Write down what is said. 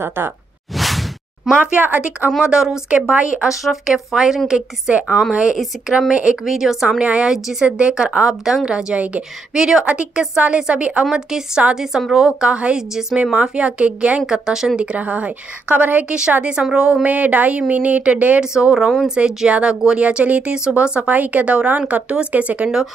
था। माफिया अतीक अहमद और उसके भाई अशरफ के फायरिंग के किस्से आम है। इस क्रम में एक वीडियो सामने आया है जिसे देखकर आप दंग रह जाएंगे। वीडियो अतीक के साले सबीह अहमद की शादी समारोह का है, जिसमें माफिया के गैंग का तशन दिख रहा है। खबर है कि शादी समारोह में 2.5 मिनट 150 राउंड से ज्यादा गोलियां चली थी। सुबह सफाई के दौरान कारतूस के सेकंडों।